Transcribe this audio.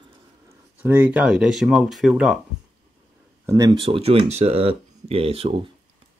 So there you go, there's your mould filled up. And them sort of joints that are, yeah, sort of